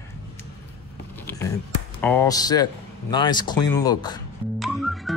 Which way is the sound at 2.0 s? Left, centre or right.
Centre.